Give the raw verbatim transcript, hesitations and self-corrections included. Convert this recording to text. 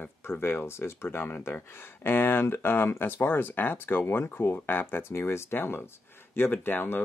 Of prevails, is predominant there. And um, as far as apps go, one cool app that's new is Downloads. You have a download.